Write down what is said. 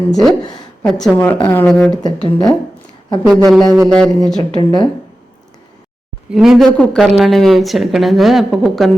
5 പച്ചമുളക് എടുത്തിട്ടുണ്ട്. അപ്പോൾ ഇതെല്ലാം ഇതിൽ അരിഞ്ഞിട്ടിട്ടുണ്ട്. ഇനി ഇത് കുക്കറിലാണ് വേവിച്ചെടുക്കണത്. അപ്പോൾ കുക്കറിന്റെ